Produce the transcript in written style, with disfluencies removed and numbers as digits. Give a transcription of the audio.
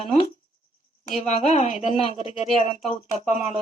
ನಾನು ಇವಾಗ ಇದನ್ನು ಗರಿ ಗರಿ ಆದಂಥ ಉತ್ತಪ್ಪ ಮಾಡೋ.